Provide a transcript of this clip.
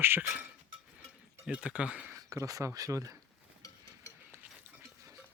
Дощик. І така краса всюди.